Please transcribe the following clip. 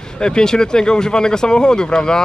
Pięcioletniego używanego samochodu, prawda?